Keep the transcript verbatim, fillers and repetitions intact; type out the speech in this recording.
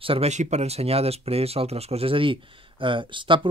serveixi per ensenyar després altres coses. És a dir, eh, està